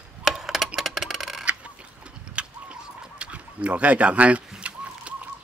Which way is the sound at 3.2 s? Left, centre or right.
Centre.